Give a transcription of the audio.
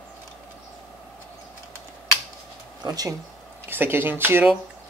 Prontinho. Isso aqui a gente tirou.